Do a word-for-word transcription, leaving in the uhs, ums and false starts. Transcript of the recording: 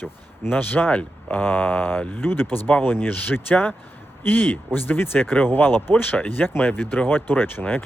На жаль, а, люди позбавлені життя. І ось дивіться, як реагувала Польща і як має відреагувати Туреччина. Як